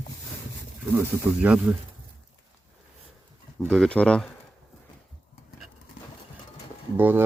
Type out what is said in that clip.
One sobie to zjadły do wieczora, bo one